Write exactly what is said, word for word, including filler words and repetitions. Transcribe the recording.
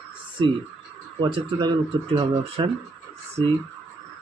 C. পঁচাত্তর দাগের উত্তরটি হবে অপশান সি।